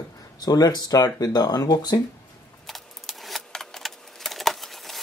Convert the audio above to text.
So let's start with the unboxing.